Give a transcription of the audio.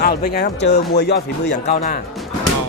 อ้าวเป็นไงครับเจอมวยยอดฝีมืออย่างก้าวหน้า